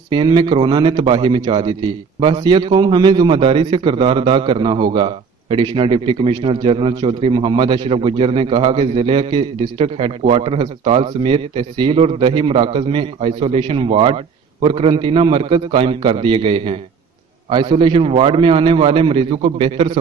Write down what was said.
Spain में corona ने तबाही मचा दी थी। बहैसियत कौम हमें जिम्मेदारी से किरदार अदा करना होगा। Additional deputy commissioner general Chaudhry Mohammad Ashraf Gujjar ने कहा कि जिले के डिस्ट्रिक्ट हेडक्वार्टर अस्पताल समेत तहसील और दही मराकज़ में आइसोलेशन वार्ड और करंटीना मरकज़ कायम कर दिए गए हैं। आइसोलेशन वार्ड में आने वाले मरीजों को बेहतर।